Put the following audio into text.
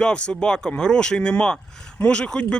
Дав собакам, грошей нема. Може, хоч би.